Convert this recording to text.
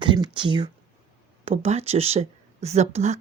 Тремтів. Побачивши заплаканий.